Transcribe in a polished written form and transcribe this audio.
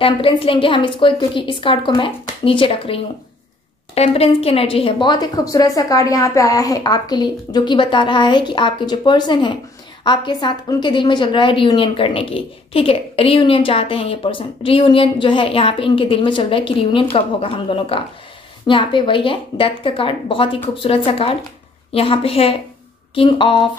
Temperance लेंगे हम इसको, क्योंकि इस कार्ड को मैं नीचे रख रही हूँ। टेम्परेंस की एनर्जी है। बहुत ही खूबसूरत सा कार्ड यहाँ पे आया है आपके लिए, जो कि बता रहा है कि आपके जो पर्सन है आपके साथ उनके दिल में चल रहा है रीयूनियन करने की, ठीक है। रीयूनियन चाहते हैं ये पर्सन। रीयूनियन जो है यहाँ पे इनके दिल में चल रहा है कि रीयूनियन कब होगा हम दोनों का। यहाँ पे वही है डेथ का कार्ड, बहुत ही खूबसूरत सा कार्ड। यहाँ पे है किंग ऑफ